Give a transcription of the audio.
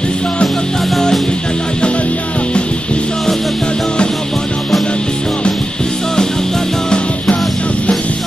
Πίσω το θέλω γυναίκα και παιδιά. Πίσω δεν θέλω να πάω να πολεμήσω. Πίσω να θέλω απλά να ζήσω.